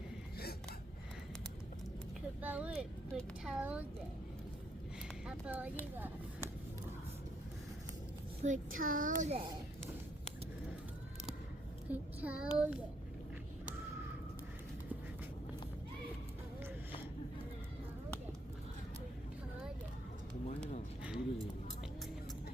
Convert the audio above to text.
그 방울 불타오르. 아빠 어디가? 불타오르. 불타오르. 불타오르. 그만해라. 왜 이래.